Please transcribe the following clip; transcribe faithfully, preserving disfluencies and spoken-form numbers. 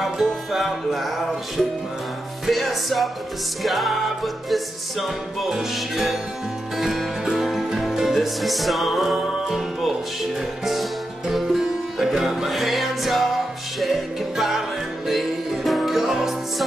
Wolf out loud, shake my fists up at the sky, but this is some bullshit. This is some bullshit. I got my hands up, shaking violently, and a ghost.